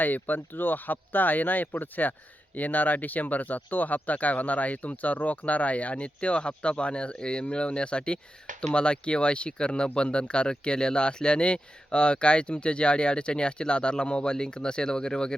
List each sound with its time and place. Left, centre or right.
0.0 s speech: left; by 15.4 s centre